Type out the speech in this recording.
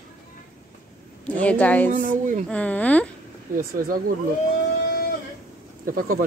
Yeah, guys. Yes, so it's a good look. If I cover.